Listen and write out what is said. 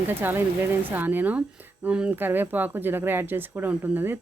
ఇంకా చాలా ingredients onion, కరివేపాకు, జీలకర్ర యాడ్ చేసి కూడా ఉంటుంది.